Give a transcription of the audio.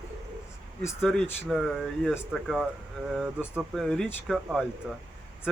Історична є така річка Альта. Це